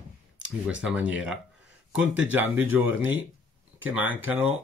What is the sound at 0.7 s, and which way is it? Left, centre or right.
Speech, centre.